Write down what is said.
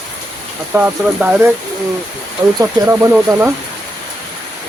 आता चला डायरेक्ट अळूचा फेरा बनवताना.